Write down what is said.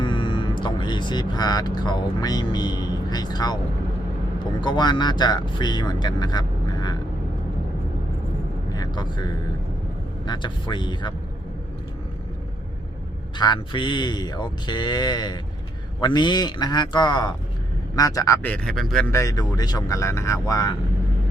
ตรง Easy Pass เขาไม่มีให้เข้า ผมก็ว่าน่าจะฟรีเหมือนกันนะครับนะฮะ เนี่ยก็คือ น่าจะฟรีครับ ผ่านฟรี โอเค วันนี้นะฮะก็ น่าจะอัปเดตให้เพื่อนๆได้ดูได้ชมกันแล้วนะฮะว่า